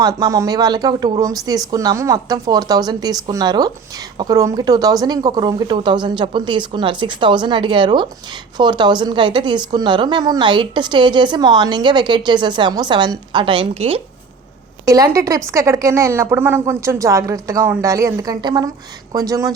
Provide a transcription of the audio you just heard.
మా మమ్మీ వాళ్ళకి ఒక 2 రూమ్స్ తీసుకున్నాము. మొత్తం 4000 తీసుకున్నారు. ఒక రూమ్కి 2000, ఇంకొక రూమ్కి 2000 చొప్పున తీసుకున్నారు. 6000 అడిగారు, 4000కి అయితే తీసుకున్నారు. మేము నైట్ స్టే చేసి మార్నింగే వెకేట్ చేసేసాము 7 ఆ టైంకి. ఇలాంటి ట్రిప్స్కి ఎక్కడికైనా వెళ్ళినప్పుడు మనం కొంచెం జాగ్రత్తగా ఉండాలి. ఎందుకంటే మనం కొంచెం కొంచెం.